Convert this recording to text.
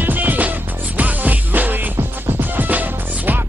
Swap meet Louie. Swap.